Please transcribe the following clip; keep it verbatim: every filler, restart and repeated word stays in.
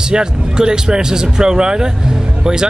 He had good experience as a pro rider, but he's